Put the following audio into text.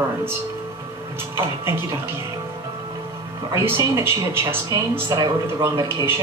Burns. All right, thank you, Dr. Yang. Are you saying that she had chest pains, that I ordered the wrong medication?